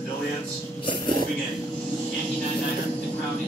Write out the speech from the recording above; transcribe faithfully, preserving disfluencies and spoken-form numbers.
Civilians moving in. Yankee nine niner, the ground.